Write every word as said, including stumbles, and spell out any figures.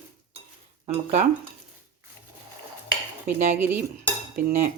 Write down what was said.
നമുക്ക് ആ വിനാഗിരിയും പിന്നെ.